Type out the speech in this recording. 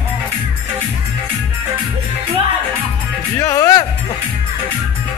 जिया हो।